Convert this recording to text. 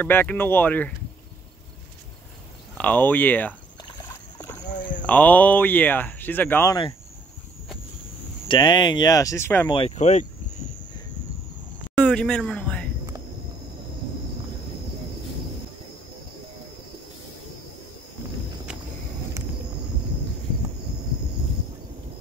Back in the water. Oh yeah. Oh yeah. She's a goner. Dang, yeah, she swam away quick. Dude, you made him run away.